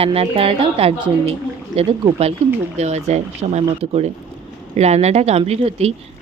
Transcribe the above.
রান্নার তাড়াটাও তার জন্যেই, যাতে গোপালকে ভোগ দেওয়া যায় সময় মতো করে। রান্নাটা কমপ্লিট হতেই।